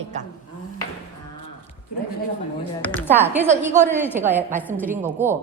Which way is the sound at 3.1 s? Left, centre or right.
Centre.